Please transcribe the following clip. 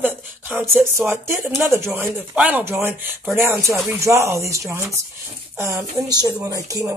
The concept, so I did another drawing, the final drawing for now until I redraw all these drawings. Let me show you the one I came up